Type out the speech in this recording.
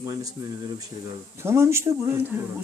Muayenesi mi deniyor, öyle bir şey galiba. Tamam işte burayı.